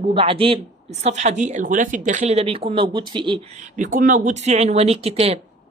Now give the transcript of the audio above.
وبعدين الصفحة دي الغلاف الداخلي ده بيكون موجود فيه إيه؟ بيكون موجود فيه عنوان الكتاب.